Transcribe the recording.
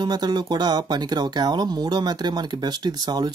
మెథడ్లు కూడా పనికిరావు. కేవలం మూడో మెథడే మనకి బెస్ట్ ఇది సాల్వ్.